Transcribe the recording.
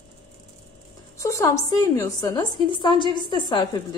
Susam sevmiyorsanız Hindistan cevizi de serpebilirsiniz.